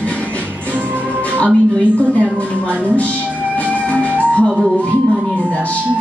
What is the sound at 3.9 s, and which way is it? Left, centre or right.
Music, left.